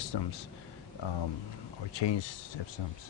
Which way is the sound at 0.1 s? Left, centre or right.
Left.